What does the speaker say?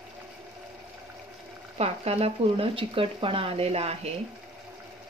पाकाला पूर्ण चिकटपणा आलेला आहे.